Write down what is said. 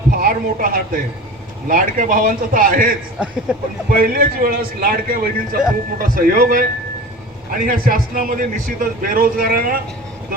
फार मोठा हात आहे. लाडक्या भावांचा तर आहेच, पण पहिलेच वेळेस लाडक्या बहिणींचा खूप मोठा सहयोग आहे. आणि ह्या शासनामध्ये निश्चितच बेरोजगारांना.